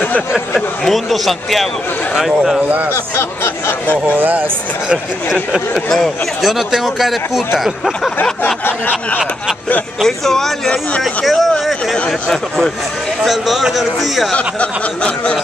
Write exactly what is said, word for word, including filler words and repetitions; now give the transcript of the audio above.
Mundo Santiago. No jodas, no jodas. No, yo no tengo cara de puta. No tengo cara de puta. Eso vale ahí, ahí quedó, eh. Salvador García.